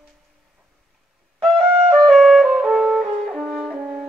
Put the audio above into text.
(no speech)